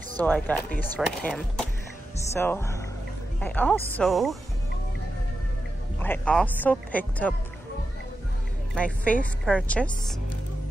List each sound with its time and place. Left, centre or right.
0.2 s speech: centre
6.0 s speech: centre
8.7 s speech: centre